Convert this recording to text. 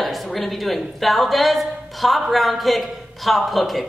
So we're going to be doing Valdez, pop round kick, pop hook kick.